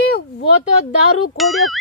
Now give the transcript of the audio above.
वो तो दारू खोड़ियो।